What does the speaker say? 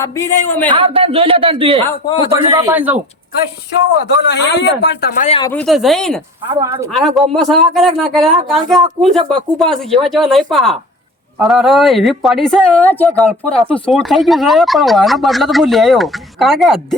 બી નહીં અમે. હારું, તને જોઈ લે તને તું એ. હું હા, કોઈ વાંધો નહીં. પલ્લુ બાપાને જઉં. કશો વાંધો નહીં, પણ તમારે આબરૂ તો જઈને. હારું હારું. આના ગામમાં સવા કર્યા કે ના કર્યા? કારણ કે આ કોણ છે? બકુ પાસે જેવા જેવા નહીં પાહા. અરે અરે, એવી પડી છે જે ગળફુર આખું સોળ થઈ ગયું છે, પણ વાનો બદલો તો હું લઈ આવ્યો, કારણ કે.